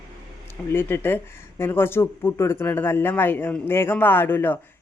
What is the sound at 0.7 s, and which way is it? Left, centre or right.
Speech, left.